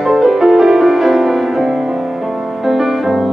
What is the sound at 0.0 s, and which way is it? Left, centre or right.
Music, centre.